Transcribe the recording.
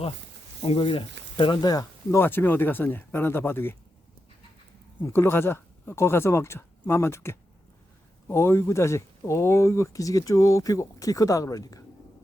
엉덩이야. 베란다야. 너 아침에 어디 갔었니? 베란다 바둑이. 응, 글로 가자. 거기 가서 먹자. 마마 줄게. 어이구 자식. 어이구 기지개 쭉 피고 키 크다 그러니까.